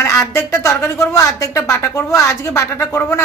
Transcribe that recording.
আর অর্ধেকটা তরকারি করবো, অর্ধেকটা বাটা করবো। আজকে বাটাটা করবো না।